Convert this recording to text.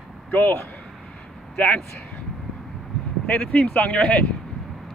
Go. Dance. Play the theme song in your head.